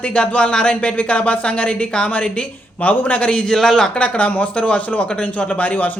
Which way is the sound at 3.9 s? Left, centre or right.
Left.